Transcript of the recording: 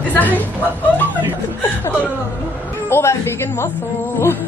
Is that how you, oh my God. Hold on, hold on. All that vegan muscle.